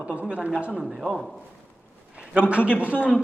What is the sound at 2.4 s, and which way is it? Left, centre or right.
Speech, right.